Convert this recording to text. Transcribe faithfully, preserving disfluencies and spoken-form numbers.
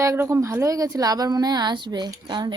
একরকম ভালো হয়ে গেছিলো, আবার মনে হয় আসবে, কারণ।